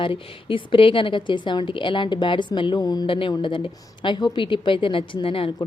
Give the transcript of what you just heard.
ఈ స్ప్రే కనుక చేసామంటే ఎలాంటి బ్యాడ్ స్మెల్ ఉండనే ఉండదండి. I hope ఈ టిప్ అయితే నచ్చిందని అనుకుంటున్నాను.